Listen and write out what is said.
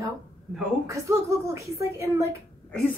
No. No? Because look, look, look. He's like in like... He's